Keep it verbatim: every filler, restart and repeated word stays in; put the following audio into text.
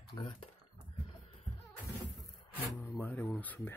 Gata. Mai are unul sub ea.